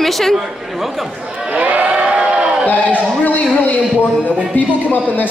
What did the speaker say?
Mission. You're welcome. That is really, really important that when people come up in this